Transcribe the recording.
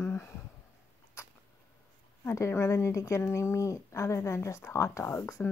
I didn't really need to get any meat other than just hot dogs, and